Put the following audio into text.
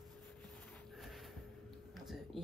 まず。